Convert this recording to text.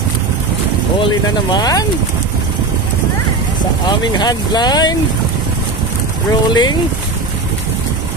Huli na naman sa aming handline. Rolling.